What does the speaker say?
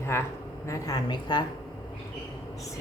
คะน่าทานไหมคะ?